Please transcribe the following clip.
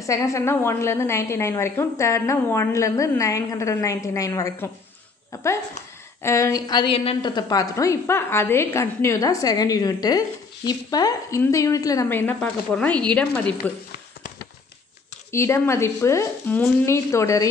Second ஸ்டாண்டர்ட்னா 1லேருந்து 99 வரைக்கும், தேர்ட்னா 1லேருந்து 999 வரைக்கும். அப்போ அது என்னன்றதை பார்த்துட்டோம். இப்போ அதே கண்டினியூ தான் செகண்ட் யூனிட்டு. இப்போ இந்த யூனிட்டில் நம்ம என்ன பார்க்க போகிறோம்னா இடமதிப்பு முன்னி தொடரி.